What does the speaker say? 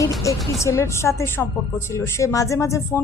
একটি ছেলের সাথে সম্পর্ক ছিল। সে মাঝে মাঝে ফোন।